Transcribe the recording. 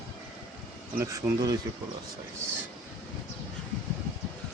অনেক সুন্দর হয়েছে কলার সাইজ।